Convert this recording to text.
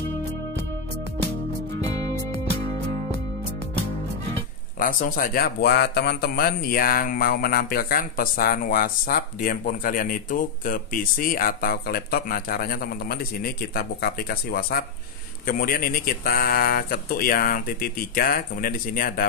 Langsung saja buat teman-teman yang mau menampilkan pesan WhatsApp di handphone kalian itu ke PC atau ke laptop. Nah, caranya teman-teman di sini kita buka aplikasi WhatsApp. Kemudian ini kita ketuk yang titik 3, kemudian di sini ada